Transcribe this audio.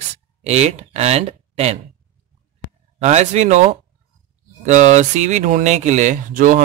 8 and 10. Now as we know, CV ढूंढने के लिए जो